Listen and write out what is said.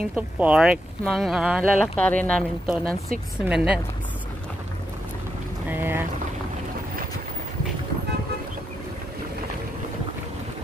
To park, mga lalakarin namin to ng 6 minutes. Ayan.